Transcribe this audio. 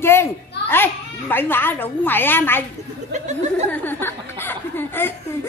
Chiên. Ê, bậy bạ đụng mày á mày.